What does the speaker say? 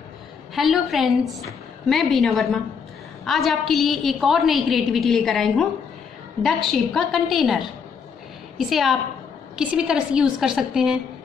Hello friends, मैं बीना वर्मा आज आपके लिए एक और नई क्रिएटिविटी लेकर आई हूँ, डक शेप का कंटेनर। इसे आप किसी भी तरह से यूज़ कर सकते हैं।